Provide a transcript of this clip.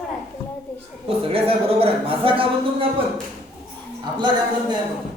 आपल्या देशात. हो, सगळ्याच आहे, बरोबर आहे. माझा का म्हणतो मग आपण? आपला काय म्हणत नाही आपण.